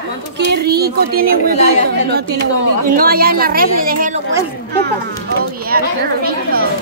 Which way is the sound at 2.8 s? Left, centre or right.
Right.